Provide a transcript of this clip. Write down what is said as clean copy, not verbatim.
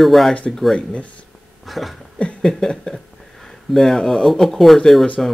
Rise to greatness. Now, of course, there were some.